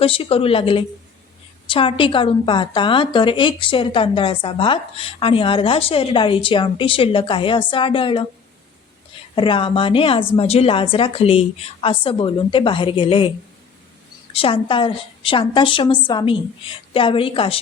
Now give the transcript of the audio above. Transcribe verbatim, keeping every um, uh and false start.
चौकशी करू लागले. छाटी काढून पाहता तर एक शेर तांदळाचा भात आणि अर्धा शेर डाळीची आमटी शिल्लक आहे असं आढळलं. रामाने आज माझी लाज राखली असं बोलून ते बाहेर गेले. शांता शांताश्रम स्वामी त्यावेळी काशी.